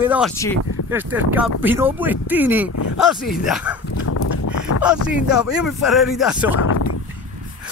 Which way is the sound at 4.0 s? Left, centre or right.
Left.